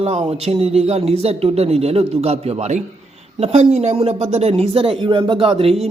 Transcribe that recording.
လောက်အောင်အခြေအနေတွေကနီးစပ်တိုးတက်နေတယ်လို့သူကပြောပါတယ်။နှစ်ဖက်ညှိနှိုင်းမှုနဲ့ပတ်သက်တဲ့နီးစပ်တဲ့အီရန်ဘက်ကသတင်းရင်း